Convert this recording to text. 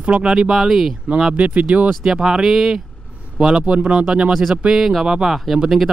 Vlog dari Bali, mengupdate video setiap hari. Walaupun penontonnya masih sepi, nggak apa-apa. Yang penting kita